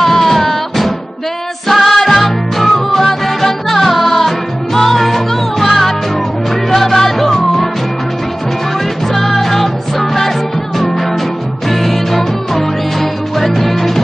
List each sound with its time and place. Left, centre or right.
0.0 s music: centre
9.1 s music: centre
11.7 s music: centre